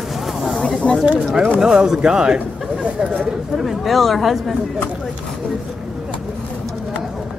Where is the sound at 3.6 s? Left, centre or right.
Centre.